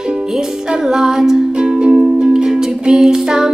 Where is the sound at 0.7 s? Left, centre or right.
Centre.